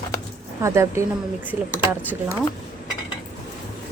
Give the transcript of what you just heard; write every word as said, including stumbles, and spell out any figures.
அதை அப்படியே நம்ம மிக்சியில் போட்டு அரைச்சிக்கலாம்.